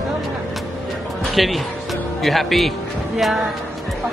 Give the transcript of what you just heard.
Katie, you happy? Yeah.